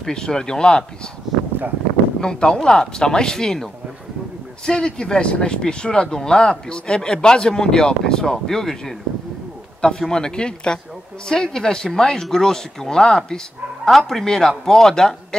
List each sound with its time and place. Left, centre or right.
0.0 s speech: centre
2.1 s speech: centre
4.6 s speech: centre